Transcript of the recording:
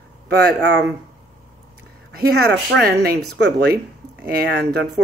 But he had a friend named Squibly, and